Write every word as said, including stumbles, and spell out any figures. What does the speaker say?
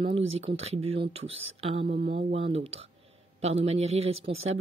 Nous y contribuons tous, à un moment ou à un autre, par nos manières irresponsables.